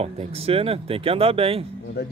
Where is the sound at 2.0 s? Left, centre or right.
Left.